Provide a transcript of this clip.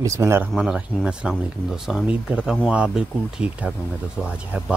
बिस्मिल्लाहिर्रहमानिर्रहीम। अस्सलाम वालेकुम दोस्तों, उम्मीद करता हूँ आप बिल्कुल ठीक ठाक होंगे। दोस्तों आज है।